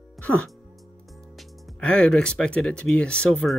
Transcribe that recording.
Huh. I had expected it to be a silver